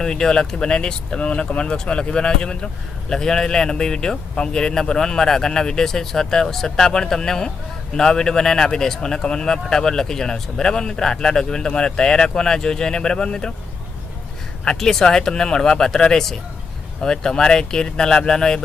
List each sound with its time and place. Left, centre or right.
0.0 s a man's voice: centre
14.8 s a man's voice: centre